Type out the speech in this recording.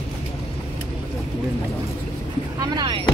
Harmonize.